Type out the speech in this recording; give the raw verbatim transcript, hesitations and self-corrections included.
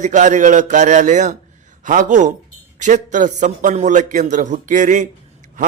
ಅಧಿಕಾರಿಗಳ ಕಾರ್ಯಾಲಯ ಹಾಗೂ ಕ್ಷೇತ್ರ ಸಂಪನ್ಮೂಲ ಕೇಂದ್ರ ಹುಕ್ಕೇರಿ.